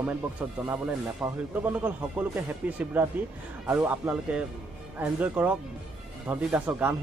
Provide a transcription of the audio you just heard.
Comment বক্সত জনাবলৈ নাপাহৰিব। তো বন্ধুসকল, সকলোকে হেপী শিৱৰাত্ৰি আৰু আপোনালোকে এনজয় কৰক ধনটি দাসৰ গান।